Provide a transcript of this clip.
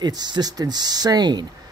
It's just insane.